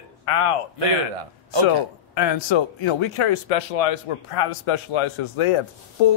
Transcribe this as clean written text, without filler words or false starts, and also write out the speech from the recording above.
Out, man. Figured it out. So, you know, we carry Specialized. We're proud of Specialized because they have fully